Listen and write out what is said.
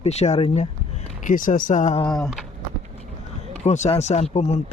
Beneficiary niya kaysa sa kung saan saan pumunta.